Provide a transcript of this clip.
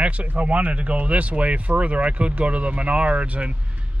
Actually, if I wanted to go this way further, I could go to the Menards and